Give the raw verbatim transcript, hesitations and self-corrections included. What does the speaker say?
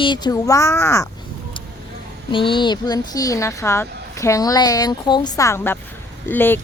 ถือว่า นี่พื้นที่นะคะ แข็งแรงโครงสร้างแบบเหล็ก